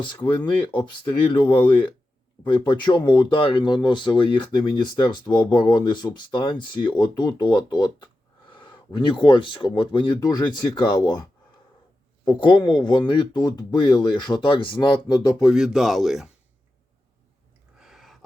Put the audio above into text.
Москвини обстрілювали, по чому удари наносили їхнє Міністерство оборони субстанції отут, от, в Нікольському. От мені дуже цікаво, по кому вони тут били, що так знатно доповідали.